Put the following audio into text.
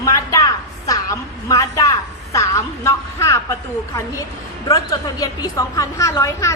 มาด้า3มาด้า3เนาะ5ประตูคันนี้รถจดทะเบียนปี